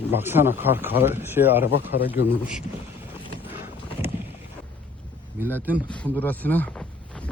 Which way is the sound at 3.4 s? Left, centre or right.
Centre.